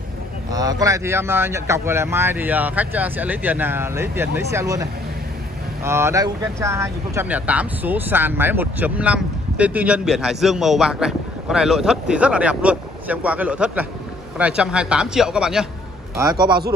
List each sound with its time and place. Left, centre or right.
0.5 s speech: centre
5.9 s speech: centre
16.2 s speech: centre